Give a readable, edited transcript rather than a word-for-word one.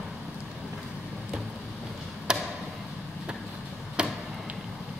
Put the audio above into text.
(no speech)